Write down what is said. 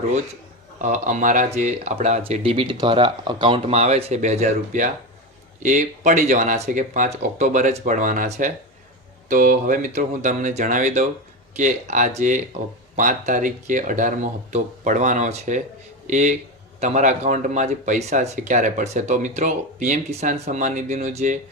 રોજ અમારા જે આપણા જે ડીબીટી દ્વારા અકાઉન્ટમાં આવે છે 2000 રૂપિયા, એ પડી જવાના છે કે 5 ઓક્ટોબરે જ પડવાના છે. તો હવે મિત્રો, હું તમને જણાવી દઉં કે આ જે 5 તારીખે 18મો હપ્તો પડવાનો છે એ તમારા અકાઉન્ટમાં જે પૈસા છે ક્યારે પડશે. તો મિત્રો, પીએમ કિસાન સન્માન નિધિનું જે